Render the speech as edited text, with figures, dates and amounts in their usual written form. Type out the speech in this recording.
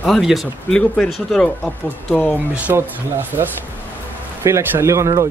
Άδειασα λίγο περισσότερο από το μισό της γλάστρας. Φύλαξα λίγο νερό.